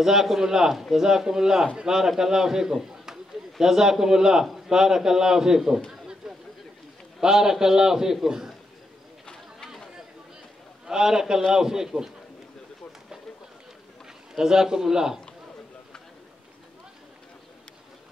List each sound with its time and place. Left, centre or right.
0.0 s a man's voice: centre
6.2 s a sound: centre
7.2 s a man's voice: centre
9.2 s a sound: centre
10.9 s a man's voice: centre
14.3 s a man's voice: centre